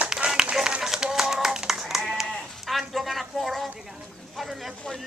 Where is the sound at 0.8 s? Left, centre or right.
Centre.